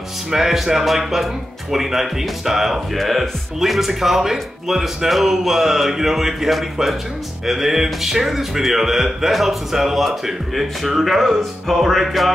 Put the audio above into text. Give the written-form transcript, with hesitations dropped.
Smash that like button, 2019 style. Yes. Leave us a comment. Let us know, you know, if you have any questions. And then share this video. That helps us out a lot too. It sure does. All right, guys.